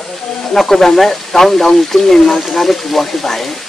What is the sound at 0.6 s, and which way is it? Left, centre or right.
Speech, centre.